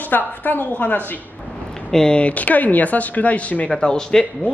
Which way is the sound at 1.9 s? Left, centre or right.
Centre.